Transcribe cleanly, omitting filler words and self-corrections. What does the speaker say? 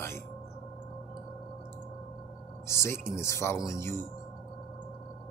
Like, Satan is following you.